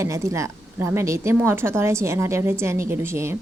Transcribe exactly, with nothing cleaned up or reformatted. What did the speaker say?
နဲ့သိလားဒါမဲ့လေသင်္ဘောကထွက်သွားတဲ့ချိန်အနာတယောက်တည်းကျန်နေကြလို့ရှိရင်။